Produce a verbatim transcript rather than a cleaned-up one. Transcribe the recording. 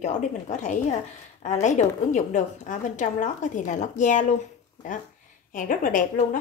Chỗ để mình có thể à, lấy được, ứng dụng được. Ở bên trong lót thì là lót da luôn. Đó, hàng rất là đẹp luôn đó.